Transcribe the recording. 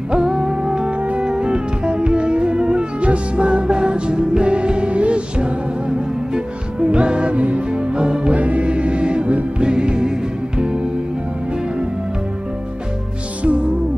Oh, Daddy, it was just my imagination running away with me. Soon.